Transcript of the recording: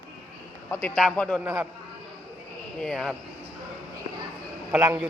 เขาติดตามพ่อดลนะครับ นี่ครับ พลังยู